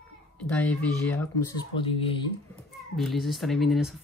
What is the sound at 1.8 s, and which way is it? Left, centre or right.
Speech, left.